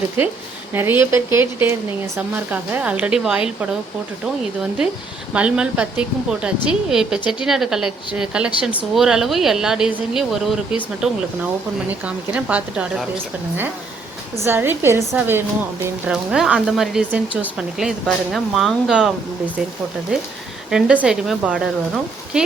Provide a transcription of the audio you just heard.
இருக்குது. நிறைய பேர் கேட்டுகிட்டே இருந்தீங்க சம்மருக்காக. ஆல்ரெடி வாயில் புடவை போட்டுட்டோம். இது வந்து மல்மல் பத்திக்கும் போட்டாச்சு. இப்போ செட்டிநாடு கலெக்ஷன்ஸ் ஓரளவு எல்லா டிசைன்லேயும் ஒரு ஒரு பீஸ் மட்டும் உங்களுக்கு நான் ஓப்பன் பண்ணி காமிக்கிறேன். பார்த்துட்டு ஆர்டர் ப்ளேஸ் பண்ணுங்கள். ஜரி பெருசாக வேணும் அப்படின்றவங்க அந்த மாதிரி டிசைன் சூஸ் பண்ணிக்கலாம். இது பாருங்கள், மாங்காய் டிசைன் போட்டது. ரெண்டு சைடுமே பார்டர் வரும். கீழே.